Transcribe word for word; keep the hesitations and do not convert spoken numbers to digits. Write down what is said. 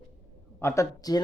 অর্থাৎ চেনা।